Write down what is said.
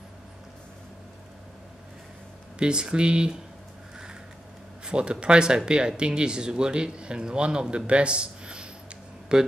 Basically, for the price I pay, I think this is worth it and one of the best bird